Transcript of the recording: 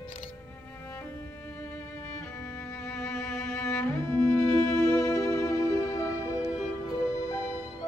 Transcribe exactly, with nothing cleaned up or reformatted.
(no speech)